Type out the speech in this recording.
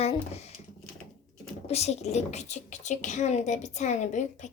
Bu şekilde küçük küçük hem de bir tane büyük.